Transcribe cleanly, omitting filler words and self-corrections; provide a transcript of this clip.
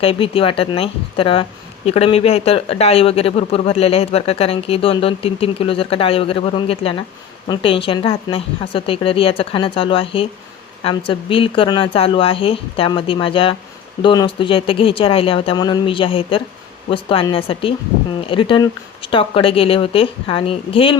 काही भीती वाटत नाही. तर इकडे मी बी आहे तर डाळी वगैरे भरपूर भरलेल्या आहेत बरं का, कारण की 2-2, 3-3 किलो जर का डाळी वगैरे भरून घेतल्या ना, मग टेन्शन राहत नाही असं. तर इकडे रियाचं खाणं चालू आहे, आमचं बिल करणं चालू आहे. त्यामध्ये माझ्या दोन वस्तू ज्या आहेत त्या घ्यायच्या राहिल्या होत्या, म्हणून मी जे आहे तर वस्तू आणण्यासाठी रिटर्न स्टॉककडे गेले होते आणि घेईल.